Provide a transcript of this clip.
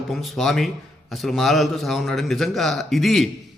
స్వామి అసలు మాలలతో సహా ఉన్నాడని. నిజంగా ఇది.